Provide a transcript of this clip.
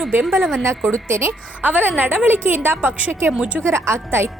ಬೆಂಬಲವನ್ನ ಕೊಡುತ್ತೇನೆ. ಅವರ ನಡವಳಿಕೆಯಿಂದ ಪಕ್ಷಕ್ಕೆ ಮುಜುಗರ ಆಗ್ತಾ ಇತ್ತು.